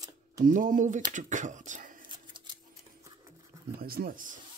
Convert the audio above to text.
A normal Victor card. Nice, nice.